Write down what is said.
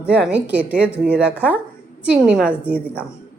আমি কেটে ধুয়ে রাখা চিংড়ি মাছ দিয়ে দিলাম।